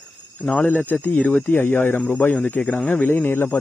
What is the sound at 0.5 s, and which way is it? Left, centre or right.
Speech, left.